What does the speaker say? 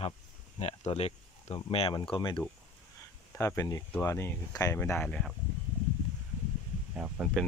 ครับเนี่ยตัวเล็กตัวแม่มันก็ไม่ดุ ถ้าเป็นอีกตัวนี่คือใครไม่ได้เลยครับ มันเป็น